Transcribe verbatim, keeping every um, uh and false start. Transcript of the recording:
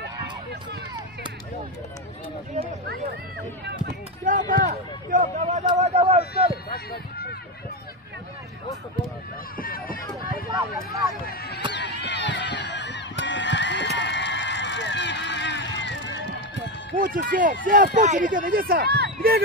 Степа! Степ, давай, давай, давай, устали! Кучу все, все в кучу, Никита, иди сам! Двигай!